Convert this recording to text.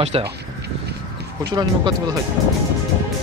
ましたよ。こちらに向かってください。